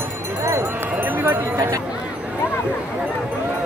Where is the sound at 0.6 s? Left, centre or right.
Right.